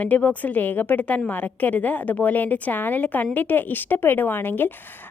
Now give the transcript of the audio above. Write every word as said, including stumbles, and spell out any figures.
Comment ബോക്സിൽ രേഖപ്പെടുത്താൻ മറക്കരുത്. അതുപോലെ എന്റെ ചാനൽ കണ്ടിട്ട് ഇഷ്ടപ്പെടുവാണെങ്കിൽ